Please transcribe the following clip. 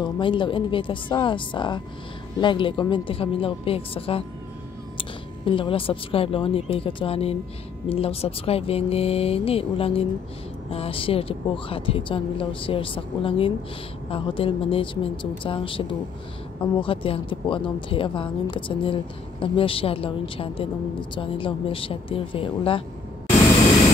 Lawm a in lo en ve ta sa sa a, like leh comment te kha min lo pek sak a, min lo la subscribe lo anih phei kha chuanin min lo subscribe ve ngei ngei ulangin share te pawh kha theih chuan min lo share sak ulangin hotel management chungchang hre duh amaw khatiang te pawh an awm theih avangin ka channel la hmelhriat loh in thian te an awm anih chuan in lo hmelhriat tir ve ula.